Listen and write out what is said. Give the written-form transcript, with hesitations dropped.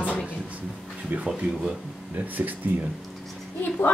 Should be 40 over. Then 60.